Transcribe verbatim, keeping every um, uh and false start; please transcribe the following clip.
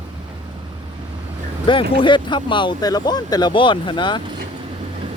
แบ่งผู้เฮ็ดทับเหมาแต่ละบ้อนแต่ละบ้อนหั่นนะ.